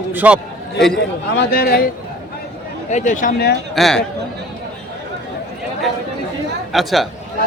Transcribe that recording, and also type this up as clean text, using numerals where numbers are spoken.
সব এই যে আমাদের এই যে সামনে। হ্যাঁ, আচ্ছা।